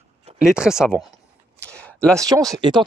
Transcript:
Les traits savants. La science étant